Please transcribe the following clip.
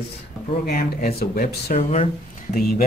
Programmed as a web server. The web